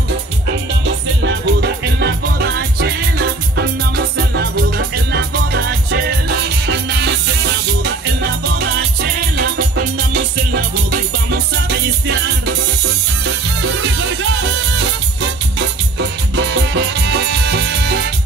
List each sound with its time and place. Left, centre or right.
1.2 s music: right